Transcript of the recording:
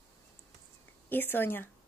И Соня.